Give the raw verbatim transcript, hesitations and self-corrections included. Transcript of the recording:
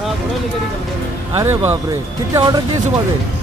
हाँ, घोड़ा लेके निकल गए। अरे बाप रे, कितने ऑर्डर किए सुबह से?